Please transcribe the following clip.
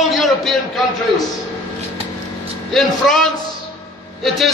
European countries. In France, it is